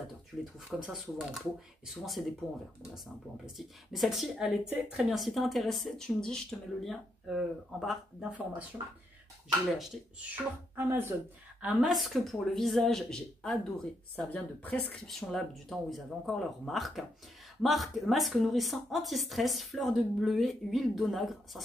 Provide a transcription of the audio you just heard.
Tu les trouves comme ça souvent en pot et souvent c'est des pots en verre. Bon là c'est un pot en plastique. Mais celle-ci, elle était très bien. Si t'es intéressé, tu me dis, je te mets le lien en barre d'informations. Je l'ai acheté sur Amazon. Un masque pour le visage, j'ai adoré. Ça vient de Prescription Lab du temps où ils avaient encore leur marque. Masque nourrissant anti-stress, fleur de bleuet, huile d'onagre. Ça